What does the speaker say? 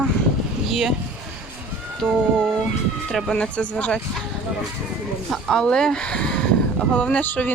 Є, то треба на це зважати. Але головне, що він.